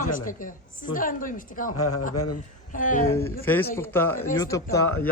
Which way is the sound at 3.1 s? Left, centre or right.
Centre.